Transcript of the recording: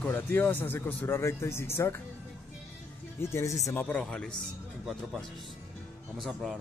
Decorativas, hace costura recta y zigzag y tiene sistema para ojales en 4 pasos. Vamos a probar.